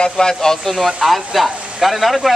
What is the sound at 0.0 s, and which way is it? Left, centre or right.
Speech, centre.